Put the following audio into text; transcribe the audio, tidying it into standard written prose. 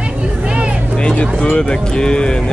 Tem de tudo aqui.